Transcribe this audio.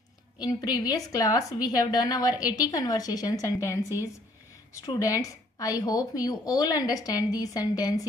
In previous class, we have done our 80 conversation sentences. Students, I hope you all understand these sentences.